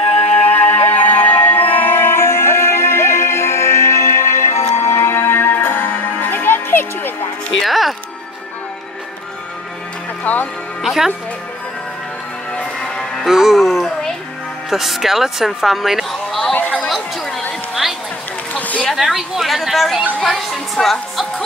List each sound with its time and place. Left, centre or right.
0.2 s music: left
7.6 s music: centre
10.2 s music: left
10.8 s music: centre
12.8 s music: centre
13.2 s music: centre
14.7 s speech: centre
18.5 s a sound: left
18.9 s chatter: centre
20.2 s music: centre